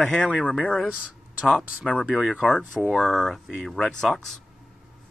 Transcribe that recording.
Hanley Ramirez, Topps memorabilia card for the Red Sox.